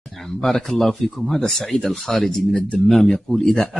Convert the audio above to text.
نعم، بارك الله فيكم. هذا سعيد الخالدي من الدمام يقول: إذا